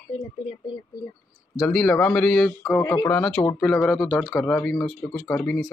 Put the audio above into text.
पीला पीला पीला पीला। जल्दी लगा, मेरे ये कपड़ा ना चोट पे लग रहा है तो दर्द कर रहा है, अभी मैं उस पर कुछ कर भी नहीं सकता।